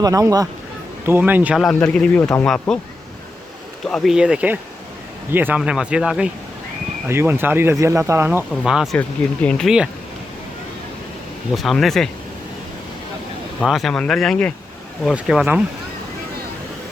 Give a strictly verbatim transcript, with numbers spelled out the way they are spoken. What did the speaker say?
बनाऊंगा तो वो मैं इंशाल्लाह अंदर के लिए भी बताऊंगा आपको। तो अभी ये देखें, ये सामने मस्जिद आ गई अयूब अंसारी रज़ी अल्लाह ताला अन्हु, और वहाँ से उनकी उनकी एंट्री है, वो सामने से, वहाँ से हम अंदर जाएंगे और उसके बाद हम।